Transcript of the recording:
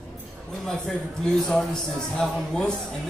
One of my favorite blues artists is Howlin' Wolf, and